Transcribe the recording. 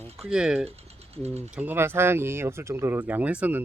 크게 점검할 사항이 없을 정도로 양호했었는데.